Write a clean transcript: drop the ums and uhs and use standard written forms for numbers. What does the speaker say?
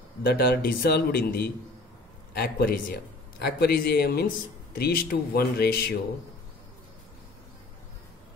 That are dissolved in the aqua regia. Aqua regia means 3:1 ratio.